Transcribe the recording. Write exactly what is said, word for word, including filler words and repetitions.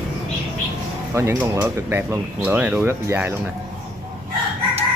Có những con lửa cực đẹp luôn, con lửa này đuôi rất là dài luôn nè.